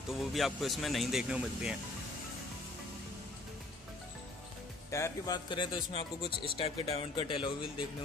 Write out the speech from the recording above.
तो वो भी आपको इसमें नहीं देखने को मिलती हैं। टायर की बात करें तो इसमें आपको कुछ इस टाइप के diamond cut alloy wheel देखने को।